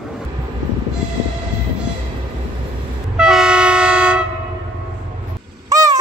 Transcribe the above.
(no speech)